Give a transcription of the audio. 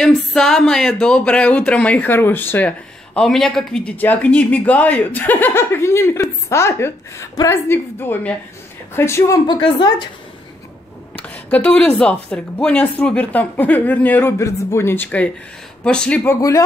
Всем самое доброе утро, мои хорошие. А у меня, как видите, огни мигают, огни мерцают. Праздник в доме. Хочу вам показать, готовлю завтрак. Боня с Робертом, вернее, Роберт с Бонечкой пошли погулять.